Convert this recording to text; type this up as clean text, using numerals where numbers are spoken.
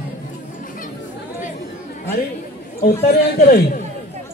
Ari, uttare ante bai.